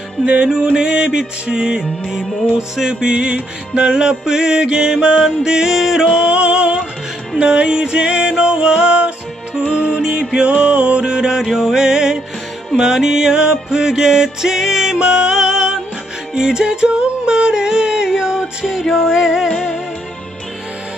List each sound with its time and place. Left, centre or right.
0.3 s music: right; by 6.0 s centre
6.0 s music: centre
14.9 s music: centre
19.5 s music: centre